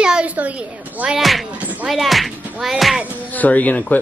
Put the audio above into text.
I was throwing it right at me, right at me, right at me. So are you going to quit